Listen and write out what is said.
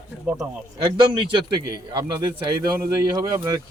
Bottom up. একদম নিচের থেকে আপনাদের চাহিদা অনুযায়ী হবে। আপনারা।